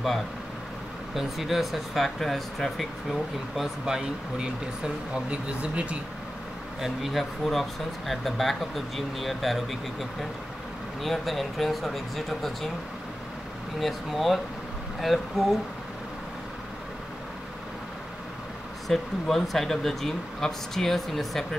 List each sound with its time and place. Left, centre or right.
1.1 s speech: centre
3.8 s speech: centre
6.8 s speech: centre
11.0 s speech: centre
13.7 s speech: centre
18.9 s speech: centre